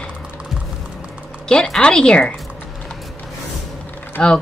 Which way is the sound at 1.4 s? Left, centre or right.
Centre.